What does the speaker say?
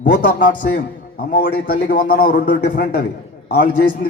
Both are not same. Amma Vodi, తల్లికి వందనం రెండు డిఫరెంట్. అవి వాళ్ళు చేసింది.